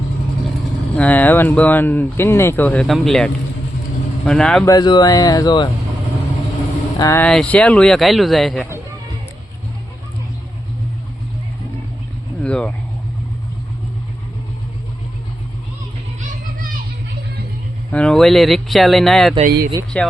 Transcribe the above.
હવન બવન કરી નાખ્યો છે કમ્પ્લીટ. અને આ બાજુ અહીંયા જો આ શેલું એક હાલ્યું જાય છે જો. અને ઓલી રિક્ષા લઈને આવ્યા હતા, એ રિક્ષા.